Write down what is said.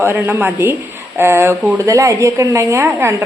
ഒരെണ്ണം മതി. കൂടുതൽ അരിയൊക്കെ ഉണ്ടെങ്കിൽ.